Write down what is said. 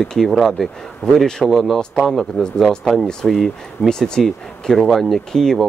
Київради вирішило наостанок за останні свої місяці керування Києвом.